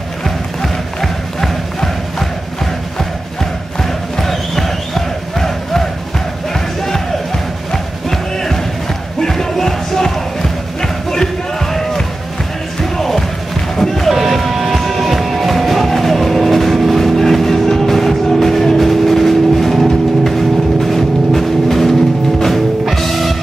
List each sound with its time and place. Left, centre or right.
0.6 s music: centre
3.8 s crowd: centre
6.5 s music: centre
20.8 s a sound: centre
22.4 s music: centre